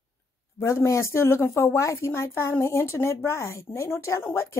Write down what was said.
Brother man still looking for a wife, he might find him an internet bride. And ain't no telling what can.